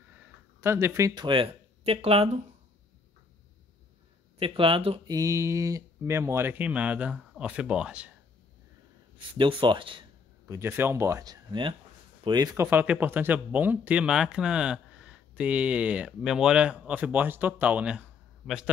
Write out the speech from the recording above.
Tá, defeito é teclado, teclado e memória queimada offboard. Deu sorte. Podia ser onboard, né? Por isso que eu falo que é importante, é bom ter máquina, ter memória offboard total, né? Mas